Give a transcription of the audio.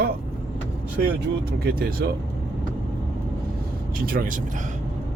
서여주 톨게이트에서 진출하겠습니다.